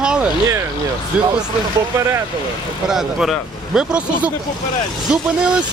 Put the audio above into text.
Ні, ні. Відпустили. Попередили. Попередили. Попередили. Ми просто зупинились.